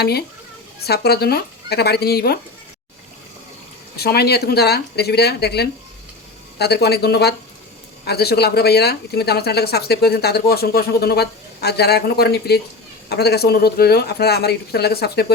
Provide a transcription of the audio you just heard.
আমি সার্ভ করার জন্য একটা বাড়িতে নিয়ে নিব। সময় নিয়ে এতক্ষণ যারা রেসিপিটা দেখলেন তাদেরকে অনেক ধন্যবাদ। আর যে সকল আপুরা ভাইয়েরা ইতিমধ্যে আমার চ্যানেলটাকে সাবস্ক্রাইব করেছেন তাদেরকে অসংখ্য অসংখ্য ধন্যবাদ। আর যারা এখনও করেনি, প্লিজ আপনাদের কাছে অনুরোধ রইল, আপনারা আমার ইউটিউব চ্যানেলটাকে সাবস্ক্রাইব।